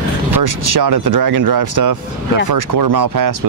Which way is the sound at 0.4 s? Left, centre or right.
Right.